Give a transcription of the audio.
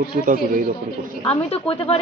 শত্রুতা করে এইরকম করছে? আমি তো কইতে পারি।